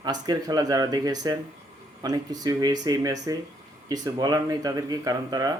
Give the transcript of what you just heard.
আজকের খেলা যারা দেখেছেন, অনেক কিছু হয়েছে এই ম্যাচে, কিছু বলার নেই তাদেরকে, কারণ তারা।